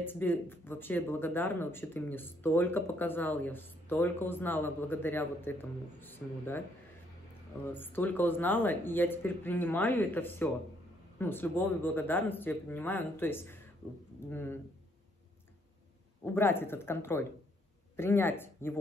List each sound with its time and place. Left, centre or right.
0.0 s speech: centre
7.7 s speech: centre
16.3 s speech: centre